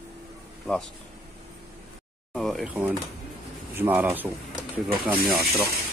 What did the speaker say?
لاصق. هو اخوان جمع راسو vilebrequin 110.